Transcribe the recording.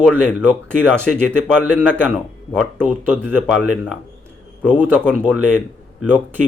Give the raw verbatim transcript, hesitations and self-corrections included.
বললেন, লক্ষ্মীর রাসে যেতে পারলেন না কেন? ভট্ট উত্তর দিতে পারলেন না। প্রভু তখন বললেন, লক্ষ্মী।